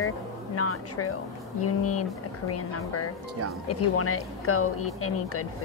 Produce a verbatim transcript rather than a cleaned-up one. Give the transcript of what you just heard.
Not true. You need a Korean number Yeah. if you want to go eat any good food.